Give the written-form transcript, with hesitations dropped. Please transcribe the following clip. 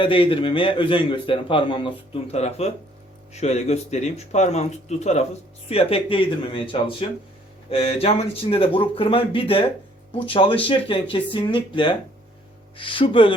Değdirmemeye özen gösterin. Parmağımla tuttuğum tarafı şöyle göstereyim. Şu parmağım tuttuğu tarafı suya pek değdirmemeye çalışın. Camın içinde de vurup kırmayın. Bir de bu çalışırken kesinlikle şu bölüm.